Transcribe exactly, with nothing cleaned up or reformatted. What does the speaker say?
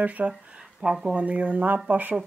Погоню на пашу.